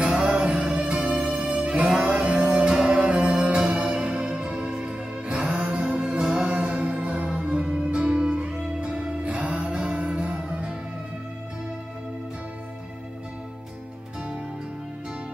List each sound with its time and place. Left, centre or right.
0.0 s music: centre
1.1 s music: centre; by 10.8 s right